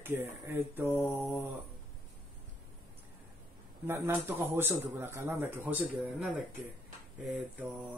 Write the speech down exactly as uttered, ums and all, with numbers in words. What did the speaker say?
け、えっとななんとか放送局だか、なんだっけ、放送局なんだっけ、えっと。